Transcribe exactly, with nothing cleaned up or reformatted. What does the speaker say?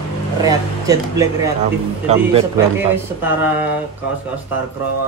React Jet Black reaktif. Jadi speknya wis setara kaos-kaos Star Cross.